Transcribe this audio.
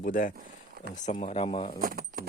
Буде сама рама.